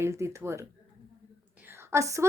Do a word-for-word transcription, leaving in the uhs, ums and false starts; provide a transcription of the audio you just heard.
तिथवर. अस्व.